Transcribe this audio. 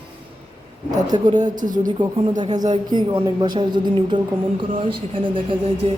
তাতে করে হচ্ছে যদি কখনো দেখা যায় কি অনেক বাসায় যদি নিউট্রাল কমন করা হয়, সেখানে দেখা যায় যে।